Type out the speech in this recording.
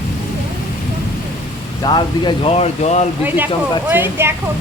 চারদিকে ঝড় জল, বিদ্যুৎ চমকাচ্ছে। ওই দেখো।